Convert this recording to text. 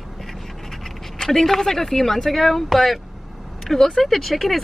I think that was like a few months ago, but it looks like the chicken is